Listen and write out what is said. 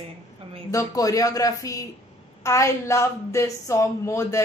Amazing. The choreography, I love this song more than